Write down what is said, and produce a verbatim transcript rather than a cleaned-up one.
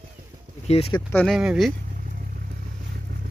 देखिए इसके तने में भी।